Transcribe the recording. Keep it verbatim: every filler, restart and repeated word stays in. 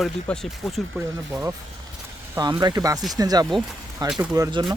দুই পাশে প্রচুর পরিমাণে বরফ। তো আমরা একটু বাস স্ট্যান্ডে যাবো আর একটু ঘোরার জন্য।